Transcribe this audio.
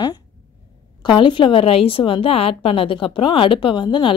cauliflower rice வந்து add பண்ணதுக்கப்புறம் அடுப்பை வந்து நல்லா